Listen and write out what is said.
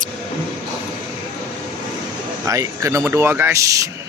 Ai ke nombor 2 guys.